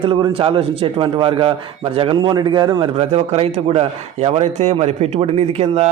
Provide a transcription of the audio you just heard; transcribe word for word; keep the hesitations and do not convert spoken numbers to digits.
రైతుల గురించి ఆలోచించేటువంటి వారుగా మరి జగన్మోహన్ రెడ్డి గారు మరి ప్రతి ఒక్క రైతు కూడా ఎవరైతే మరి పెట్టుబడి నిధి కింద.